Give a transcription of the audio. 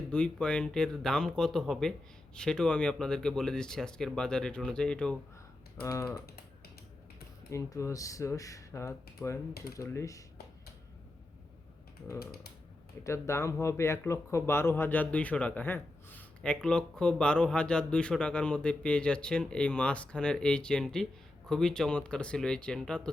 2 পয়েন্টের দাম কত হবে সেটাও আমি আপনাদেরকে বলে দিচ্ছি আজকের বাজার রেট অনুযায়ী। এটাও ইন্টু হচ্ছে 7.44, এটার দাম হবে 1,12,200 টাকা। হ্যাঁ, 1,12,200 টাকার মধ্যে পেয়ে যাচ্ছেন এই মাঝখানের এই চেনটি। খুবই চমৎকার ছিল এই চেনটা। তো।